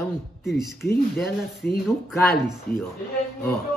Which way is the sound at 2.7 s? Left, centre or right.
Centre.